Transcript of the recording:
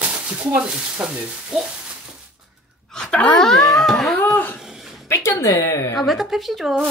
지코바는 익숙한데. 어? 아, 따라했네. 아, 뺏겼네. 아, 왜 다 펩시 줘?